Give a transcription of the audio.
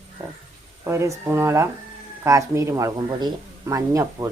ഒരു സ്പൂണോളം കാശ്മീരി മുളകും പൊടി, മഞ്ഞൾപ്പൊടി.